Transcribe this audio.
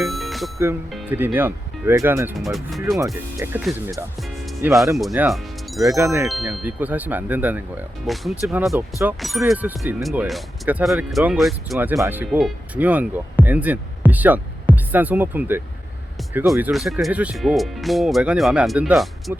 조금 들이면 외관은 정말 훌륭하게 깨끗해집니다. 이 말은 뭐냐? 외관을 그냥 믿고 사시면 안 된다는 거예요. 뭐 흠집 하나도 없죠? 수리했을 수도 있는 거예요. 그러니까 차라리 그런 거에 집중하지 마시고 중요한 거, 엔진, 미션, 비싼 소모품들 그거 위주로 체크해 주시고, 뭐 외관이 마음에 안 든다, 뭐.